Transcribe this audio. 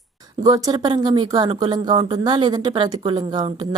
గోచరపరంగా మీకు అనుకూలంగా ఉంటుందా లేదంటే ప్రతికూలంగా ఉంటుందా?